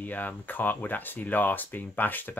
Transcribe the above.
cart would actually last being bashed about.